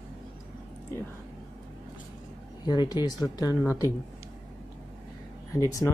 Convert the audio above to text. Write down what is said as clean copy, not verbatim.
Yeah. Here it is written nothing, and it's not.